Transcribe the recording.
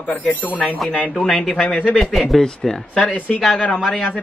करके 299, 295 ऐसे बेचते हैं। बेचते हैं। सर इसी का अगर हमारे यहाँ से।